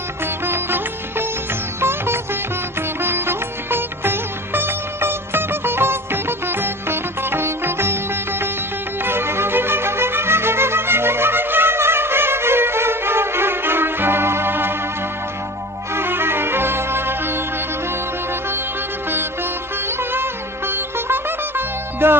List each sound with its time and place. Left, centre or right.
0.4 s music: right
1.8 s sitar: right
3.0 s music: right
15.9 s music: right
19.1 s music: right